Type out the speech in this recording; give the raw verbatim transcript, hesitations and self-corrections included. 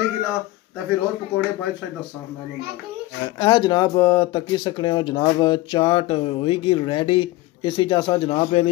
ना ते फिर होर पकौड़े पाई तुसें दस्सां नालों नाल। ए जनाब तक्की सकने हो जनाब, चाट होई गई रेडी। इसी च असां जनाब।